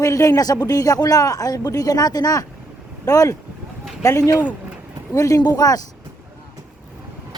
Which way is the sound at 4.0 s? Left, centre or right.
Left.